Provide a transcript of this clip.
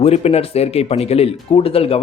உறுப்பினர் சேர்க்கை பணிகளில் கூடுதல்.